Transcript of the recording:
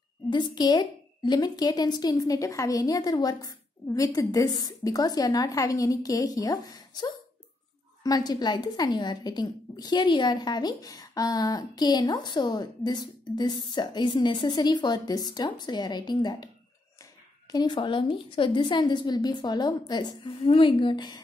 This k limit k tends to infinitive have any other work with this, because you are not having any k here. So multiply this and you are writing here, you are having k now. So this is necessary for this term, so you are writing that. Can you follow me? So this and this will be follow. Oh my god.